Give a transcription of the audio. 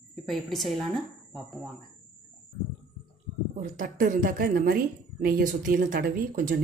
இப்போ எப்படி செய்யலான்னு பார்ப்போம் வாங்க. ஒரு தட்டு இருந்தாக்கா இந்த மாதிரி நெய்யை சுற்றிலும் தடவி கொஞ்சம்.